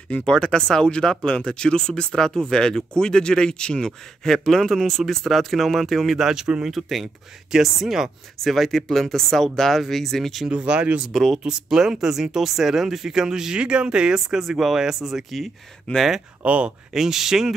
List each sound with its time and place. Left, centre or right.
0.2 s a man's voice: centre
6.1 s speech: centre
6.7 s speech: centre
8.4 s speech: centre
10.5 s speech: right
11.1 s speech: centre
15.9 s speech: left
16.4 s speech: right
16.9 s speech: centre